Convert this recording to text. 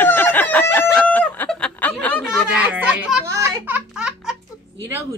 You know who did that, right? You know who